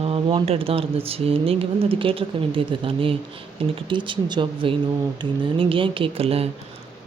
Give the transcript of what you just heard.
Wanted தான் இருந்துச்சு. நீங்கள் வந்து அது கேட்டிருக்க வேண்டியது தானே, எனக்கு டீச்சிங் ஜாப் வேணும் அப்படின்னு. நீங்கள் ஏன் கேட்கல?